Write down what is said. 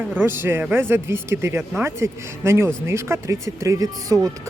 Рожеве за 219, на нього знижка 33%.